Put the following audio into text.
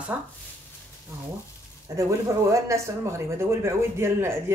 ها هو هذا هو البعويد الناس تاع المغرب، هذا هو البعويد ديال.